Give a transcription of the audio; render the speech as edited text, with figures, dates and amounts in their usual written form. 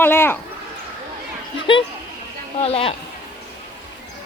อแล้ว พอแล้ว